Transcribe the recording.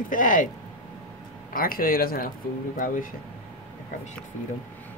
Fed. Actually, he doesn't have food. I probably should feed him.